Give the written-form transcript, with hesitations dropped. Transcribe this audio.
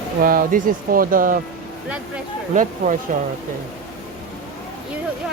Wow, this is for the Blood pressure. Blood pressure. Okay. You.